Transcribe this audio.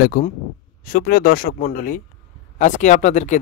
আলাইকুম সুপ্রিয় দর্শক মণ্ডলী, আজকে আপনাদেরকে।